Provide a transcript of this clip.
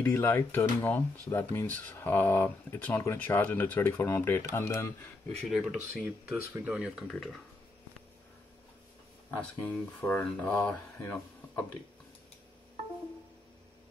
Light turning on, so that means it's not going to charge and it's ready for an update. And then you should be able to see this window on your computer asking for an update.